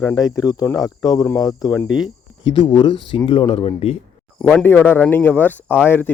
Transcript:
2021 October மாதத்து வண்டி. இது ஒரு சிங்கிள் ஓனர் வண்டி. வண்டியோட ரன்னிங் ஹவர்ஸ் 1000.